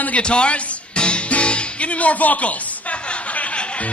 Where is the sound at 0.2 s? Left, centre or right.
Left.